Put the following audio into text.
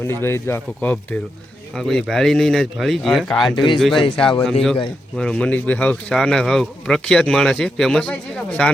મનીષભાઈ તો આખો કપ ભેરો, આ કોઈ ભાળી નહીં ના ભાળી ગયા. કાઢવીશ ભાઈ, સા વધી ગઈ. મારો મનીષભાઈ હાવ શાના હાવ પ્રખ્યાત માણસ છે, ફેમસ.